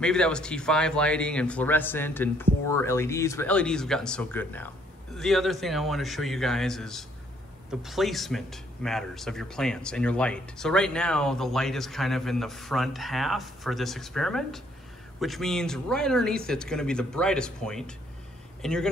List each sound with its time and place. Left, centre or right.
0.0 s speech: centre